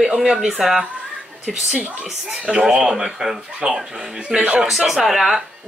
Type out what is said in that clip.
Om jag blir så här typ psykiskt. Alltså, förstår du? Ja, Men självklart. Men vi ska ju Men också så här.